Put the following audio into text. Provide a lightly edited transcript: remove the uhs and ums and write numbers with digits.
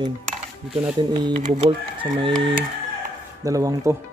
Dito natin i-bolt sa may dalawang to.